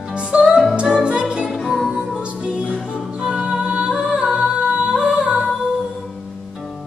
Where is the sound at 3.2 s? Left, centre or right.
Right.